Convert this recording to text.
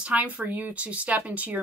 It's time for you to step into your